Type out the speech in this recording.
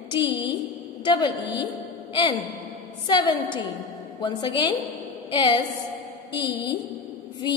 T E E N, 17. Once again, S E V.